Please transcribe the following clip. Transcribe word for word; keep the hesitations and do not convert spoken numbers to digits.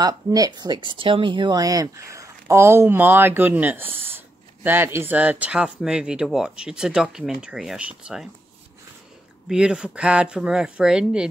Up Netflix, Tell Me Who I Am. Oh my goodness. That is a tough movie to watch. It's a documentary, I should say. Beautiful card from her friend in